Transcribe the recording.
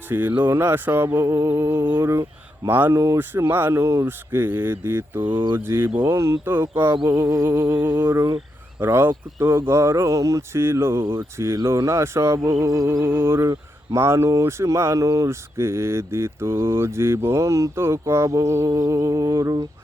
ছিল না সবর, মানুষ মানুষকে দিত জীবন্ত কবর। রক্ত গরম ছিল, ছিল না সবর, মানুষ মানুষকে দিত জীবন্ত কবর।